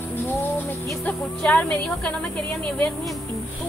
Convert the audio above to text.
No me quiso escuchar, me dijo que no me quería ni ver ni en pintura.